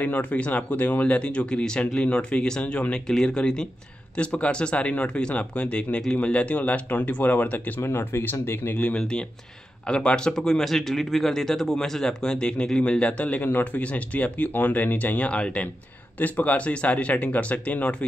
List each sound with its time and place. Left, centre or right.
0.0 s speech: left
7.8 s speech: left
8.7 s speech: centre